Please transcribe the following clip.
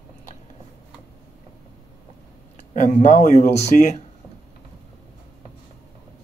And now you will see.